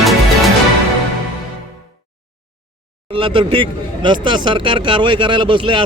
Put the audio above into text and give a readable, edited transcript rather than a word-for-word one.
तर ठीक नसता सरकार कारवाई करायला बसले.